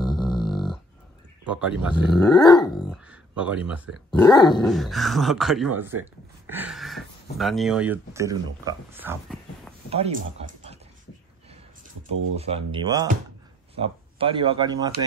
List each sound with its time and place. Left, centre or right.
0.0 s a sound: centre
1.5 s speech: centre
2.4 s dog: centre
2.9 s speech: centre
4.2 s dog: centre
4.6 s speech: centre
9.8 s speech: centre
12.4 s speech: centre